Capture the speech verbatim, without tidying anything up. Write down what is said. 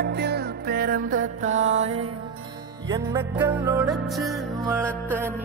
பிறந்த தாயே, என்ன கல்லொடைச்சு வளர்த்த.